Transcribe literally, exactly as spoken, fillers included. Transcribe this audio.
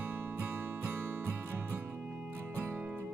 (no speech)